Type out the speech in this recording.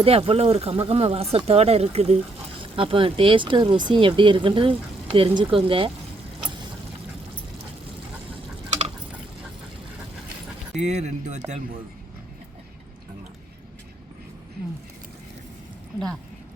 அவ்வளோ ஒரு கமகம வாசத்தோடு இருக்குது. அப்போ டேஸ்ட்டும் ருசியும் எப்படி இருக்குன்னு தெரிஞ்சுக்கோங்க. ரெண்டு வச்சாலும் போதும். ஆமாம்.